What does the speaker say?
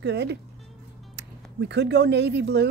Good. We could go navy blue.